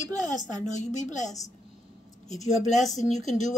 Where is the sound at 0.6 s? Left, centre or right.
Left.